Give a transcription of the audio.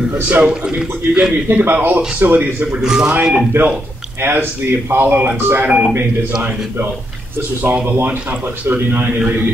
So, I mean, again, you think about all the facilities that were designed and built as the Apollo and Saturn were being designed and built. This was all the Launch Complex 39 area. You